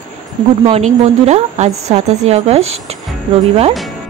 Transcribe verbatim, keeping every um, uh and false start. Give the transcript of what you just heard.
Good morning বন্ধুরা, আজ সাতাশে আগস্ট রবিবার।